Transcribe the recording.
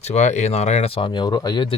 ಸಚಿವ ಎ. ನಾರಾಯಣಸ್ವಾಮಿ ಅವರು ಅಯೋಧ್ಯೆ.